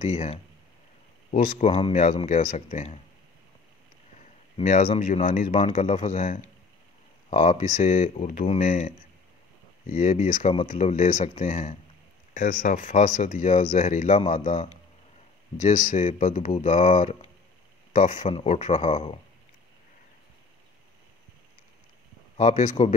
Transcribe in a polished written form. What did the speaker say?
है, उसको हम मियाज़म कह सकते हैं। मियाज़म यूनानी ज़बान का लफ्ज़ है। आप इसे उर्दू में ये भी इसका मतलब ले सकते हैं, ऐसा फ़ासिद या जहरीला मादा जिससे बदबूदार तअफ़्फ़ुन उठ रहा हो। आप इसको।